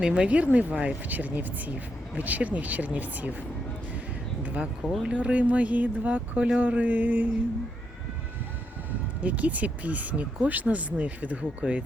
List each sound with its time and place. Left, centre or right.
0.0 s speech: centre
1.0 s speech: right
4.4 s speech: right
9.2 s speech: right